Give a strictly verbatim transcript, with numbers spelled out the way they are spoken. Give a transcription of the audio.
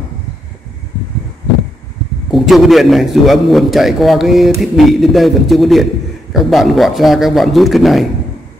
Cũng chưa có điện này, dù âm nguồn chạy qua cái thiết bị đến đây vẫn chưa có điện. Các bạn gọt ra, các bạn rút cái này.